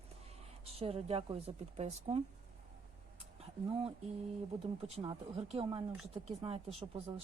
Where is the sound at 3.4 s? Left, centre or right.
Right.